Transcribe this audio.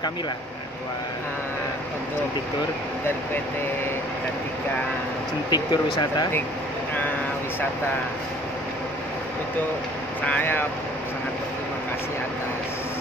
Kami lah buat Untuk Centik Tour dari PT Cantika Centik Tour Wisata. Centik Wisata. Untuk saya sangat berterima kasih atas.